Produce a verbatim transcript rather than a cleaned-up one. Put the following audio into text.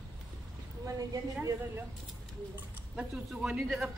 मैंने ये नहीं दिया तो लो। बस चूचू को नहीं। अब।